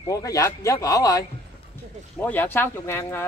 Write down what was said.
Mua cái vợt vớt lỗ rồi. Mua vợt 60.000.